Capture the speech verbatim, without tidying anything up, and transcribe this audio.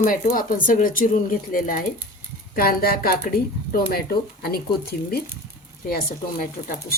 Tomato आपण सगळं चिरून घेतलेलं आहे. कांदा, काकडी, टोमॅटो आणि कोथिंबीर. हे असं टोमॅटो टाकू.